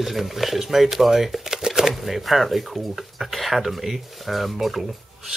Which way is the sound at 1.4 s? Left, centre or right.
Centre.